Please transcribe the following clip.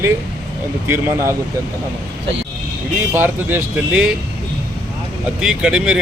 ಒಂದು ತೀರ್ಮಾನ ಆಗುತ್ತೆ ಅಂತ ನಾನು. ಇಡೀ ಭಾರತ ದೇಶದಲ್ಲಿ ಅತಿ ಕಡಿಮೆ.